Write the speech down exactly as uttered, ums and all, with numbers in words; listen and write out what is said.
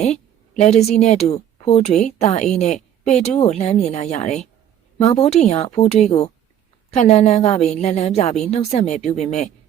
လဲတစည်းနဲ့တူဖိုးထွေတာအေးနဲ့ပေတူးကိုလှမ်းမြင်လိုက်ရတယ်။မောင်ဖိုးထင်ကဖိုးထွေးကိုခက်လန်းလန်းကပင်လက်လန်းပြပြီးနှုတ်ဆက်မယ်ပြုပေမဲ့။